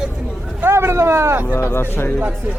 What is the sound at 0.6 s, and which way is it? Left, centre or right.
Speech, right.